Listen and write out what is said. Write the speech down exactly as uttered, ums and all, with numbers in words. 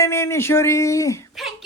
Dnyaneshwari. Thank.